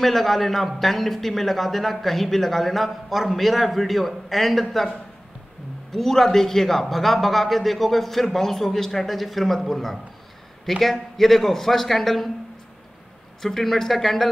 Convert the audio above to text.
में लगा लेना, बैंक निफ्टी में लगा देना, कहीं भी लगा लेना। और मेरा वीडियो एंड तक पूरा देखिएगा, भगा भगा के देखोगे फिर बाउंस होगी स्ट्रेटेजी, फिर मत बोलना, ठीक है। ये देखो first candle 15 minutes का कैंडल।